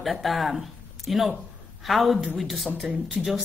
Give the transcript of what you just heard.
That, how do we do something to just